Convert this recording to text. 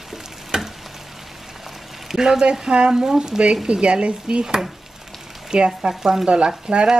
Lo dejamos, ve que ya les dije que hasta cuando la clara